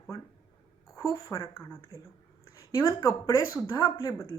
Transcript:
आपण खूप फरक आणत गेलो. इवन कपडेसुद्धा आपले बदलत.